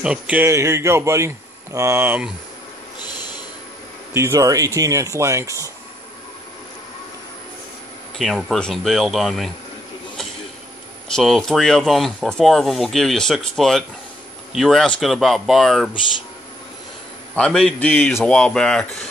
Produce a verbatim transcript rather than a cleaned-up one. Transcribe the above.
Okay, here you go, buddy. Um, these are eighteen inch lengths. Camera person bailed on me. So three of them, or four of them, will give you six foot. You were asking about barbs. I made these a while back.